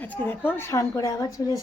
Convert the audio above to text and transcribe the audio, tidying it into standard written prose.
আজকে দেখো স্নান করে আবার চলে।